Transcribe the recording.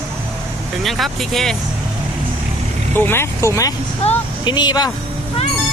ถึงยังครับทีเค ถูกไหมถูกไหม ถูก ที่นี่ป่ะ ใช่.